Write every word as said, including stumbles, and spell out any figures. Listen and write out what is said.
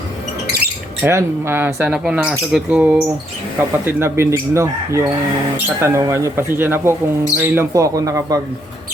Ayan, ah, sana po nasagot ko, kapatid na Benigno, yung katanungan niyo. Pasensya na po kung ngayon lang po ako nakapag